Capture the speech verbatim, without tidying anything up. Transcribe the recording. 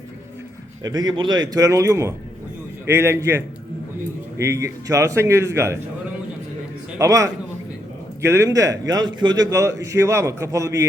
E peki burada tören oluyor mu? Oluyor hocam. Eğlence. Oluyor hocam. E, çağırsan geliriz gari. Çağıralım hocam seni. Sen Ama- Gelirim de yalnız köyde gala- şey var mı? Kapalı bir yer.